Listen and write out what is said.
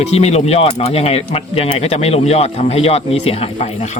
ที่ไม่ล้มยอดเนาะยังไงก็จะไม่ล้มยอดทำให้ยอดนี้เสียหายไปนะครับ